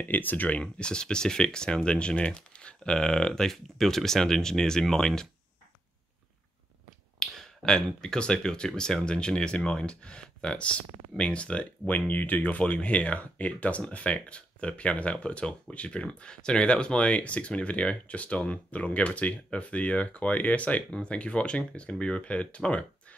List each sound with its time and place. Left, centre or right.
0.0 s speech: left; by 5.3 s centre
7.2 s speech: centre